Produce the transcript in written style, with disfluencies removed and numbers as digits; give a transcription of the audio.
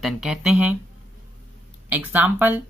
कहते हैं। एग्जाम्पल।